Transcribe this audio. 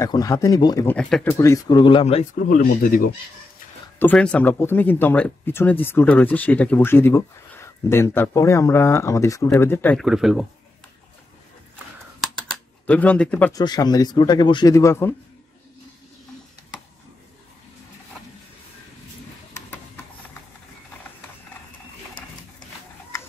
এখন হাতে নিব এবং একটা একটা করে স্ক্রুগুলো আমরা স্ক্রু হোলের মধ্যে দিব। তো ফ্রেন্ডস, আমরা প্রথমে কিন্তু আমরা পিছনে যে স্ক্রুটা রয়েছে সেটাকে বসিয়ে দিব, দেন তারপরে আমরা আমাদের স্ক্রু ড্রাইভার দিয়ে টাইট করে ফেলবো। তো এভরিওয়ান দেখতে পাচ্ছ সামনের স্ক্রুটাকে বসিয়ে দিব এখন।